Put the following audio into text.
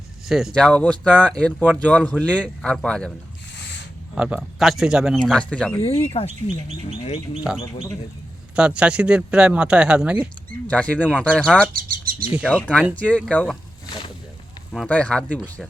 শেষ। যা অবস্থা, এরপর জল হলে আর পাওয়া যাবে না। আর কাছতে যাবে না মনে হয়। কাচতে যাবে না। তা চাষিদের প্রায় মাথায় হাত নাকি? চাষিদের মাথায় হাত, কেউ কাঁদছে, কেউ মাথায় হাত দিয়ে বসে আছে।